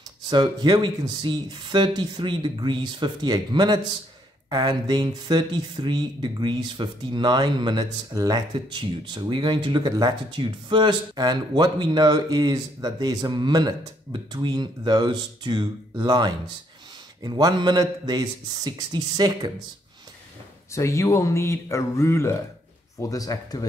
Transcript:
So here we can see 33 degrees 58 minutes and then 33 degrees 59 minutes latitude. So we're going to look at latitude first, and what we know is that there's a minute between those two lines. In 1 minute, there's 60 seconds. So you will need a ruler for this activity.